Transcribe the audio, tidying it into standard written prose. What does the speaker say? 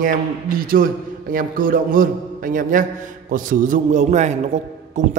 Em đi chơi anh em cơ động hơn anh em nhé. Còn sử dụng cái ống này nó có công.